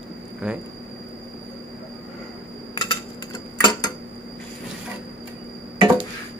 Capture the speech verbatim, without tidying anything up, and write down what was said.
Đấy.